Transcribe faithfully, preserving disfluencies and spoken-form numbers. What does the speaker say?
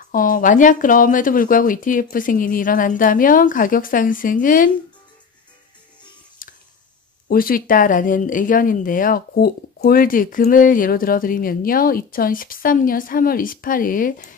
어, 만약 그럼에도 불구하고 ETF 승인이 일어난다면 가격 상승은 올 수 있다라는 의견인데요. 고, 골드, 금을 예로 들어드리면요. 이천십삼 년 삼월 이십팔 일.